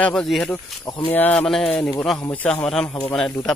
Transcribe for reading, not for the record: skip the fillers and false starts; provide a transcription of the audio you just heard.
হ'ব, যিহেতু অসমীয়া মানে নিবনুৱা সমস্যা সমাধান হ'ব, মানে দুটা।